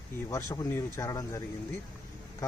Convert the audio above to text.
ఈ వర్షపు నీరు చేరడం జరిగింది.